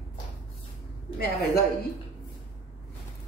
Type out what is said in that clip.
Mẹ phải dậy.